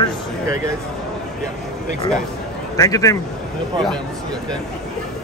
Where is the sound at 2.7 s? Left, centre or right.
Centre.